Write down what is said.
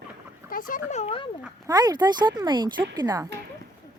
Taş atma var mı? Hayır, taş atmayın, çok günah.